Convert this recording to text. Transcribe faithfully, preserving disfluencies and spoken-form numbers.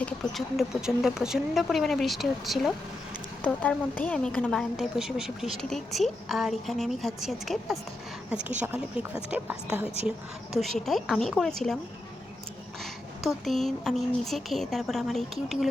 থেকে প্রচণ্ড প্রচণ্ড প্রচণ্ড পরিমাণে বৃষ্টি হচ্ছিলো। তো তার মধ্যেই আমি এখানে বারান্দায় বসে বসে বৃষ্টি দেখছি, আর এখানে আমি খাচ্ছি আজকে পাস্তা। আজকে সকালে ব্রেকফাস্টে পাস্তা হয়েছিল, তো সেটাই আমি করেছিলাম। তো দেন আমি নিজে খেয়ে তারপর আমার এই কিউটিগুলো।